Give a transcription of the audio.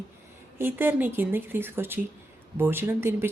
ఇద్దరిని కిందకి తీసుకొచ్చి భోజనం తినిపి.